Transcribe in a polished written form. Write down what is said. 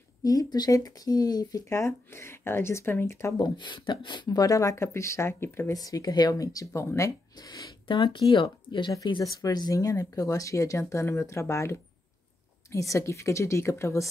E do jeito que ficar, ela diz pra mim que tá bom. Então, bora lá caprichar aqui pra ver se fica realmente bom, né? Então, aqui, ó, eu já fiz as florzinhas, né? Porque eu gosto de ir adiantando o meu trabalho. Isso aqui fica de dica pra você.